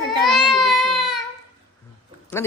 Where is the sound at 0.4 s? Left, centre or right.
Centre.